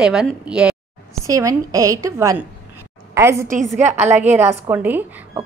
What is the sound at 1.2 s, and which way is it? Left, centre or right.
A woman's voice, centre.